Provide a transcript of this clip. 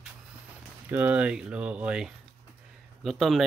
Kay luoy. Gutom na.